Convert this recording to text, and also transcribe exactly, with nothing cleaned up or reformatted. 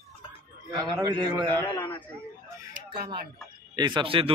हमारा भी देख लो यार। ये सबसे।